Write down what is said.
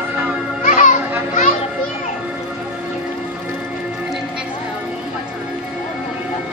And then exhale one more time.